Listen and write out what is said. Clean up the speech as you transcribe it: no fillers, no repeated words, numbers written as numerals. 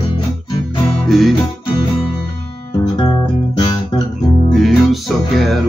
E eu só quero.